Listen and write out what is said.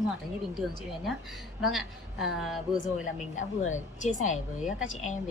Hoạt như bình thường chị Huyền nhé. Vâng ạ, vừa rồi là mình đã vừa chia sẻ với các chị em.